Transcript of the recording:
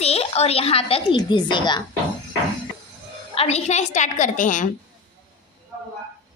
से और यहाँ तक लिख दीजिएगा। अब लिखना स्टार्ट करते हैं।